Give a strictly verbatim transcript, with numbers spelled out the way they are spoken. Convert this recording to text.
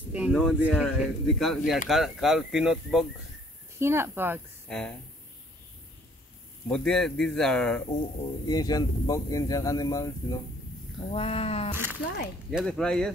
No, they are they call, they are called, called peanut bugs. Peanut bugs. Uh, but they, these are ancient bug, ancient animals, you know. Wow. They fly. Yeah, they fly, yes.